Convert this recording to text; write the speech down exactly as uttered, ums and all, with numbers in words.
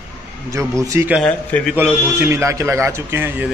जो भूसी का है, फेविकॉल और भूसी मिला के लगा चुके हैं। ये।